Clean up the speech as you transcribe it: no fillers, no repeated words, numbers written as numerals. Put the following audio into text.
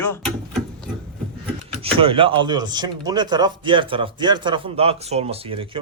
Şöyle alıyoruz. Şimdi bu ne taraf? Diğer taraf. Diğer tarafın daha kısa olması gerekiyor.